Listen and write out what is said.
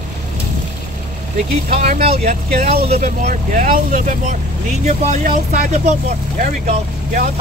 They keep arm out. You have to get out a little bit more. Get out a little bit more. Lean your body outside the boat more. There we go. Get on.